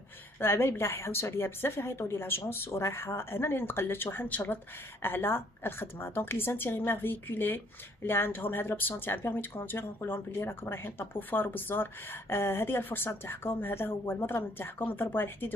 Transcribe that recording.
على بالي بلي راح يحوسوا عليا بزاف، يعيطوا لي l'agence، ورايحه أنا اللي نتقلش وراح نتشرط على الخدمة. Donc les intérimaires véhiculés اللي عندهم هاد l'option تاع ال permis de conduire، نقول لهم بلي راكم رايحين طابو fort وبالزور. هذه الفرصة نتاعكم، هذا هو المضرب نتاعكم، ضربوا على الحديد.